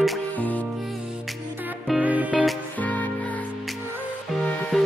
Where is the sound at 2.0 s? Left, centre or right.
Right.